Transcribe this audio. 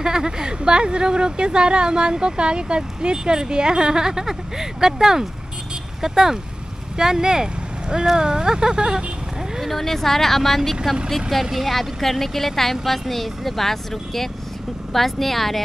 बस रुक रुक के सारा अमान को खा के कंप्लीट कर दिया। खत्म, खत्म। चल ले, उलो। इन्होंने सारा अमान भी कंप्लीट कर दिया है। अभी करने के लिए टाइम पास नहीं है, इसलिए बस रुक के बस नहीं आ रहा है।